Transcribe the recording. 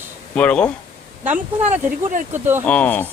뭐라고? 나무꾼 하나 데리고 오라 했거든.